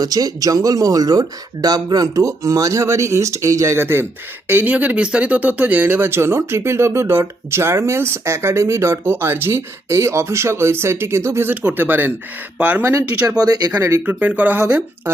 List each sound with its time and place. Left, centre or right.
0.0 s speech: right
6.0 s speech: right
11.4 s speech: right
12.8 s speech: right
13.4 s speech: right
14.0 s speech: right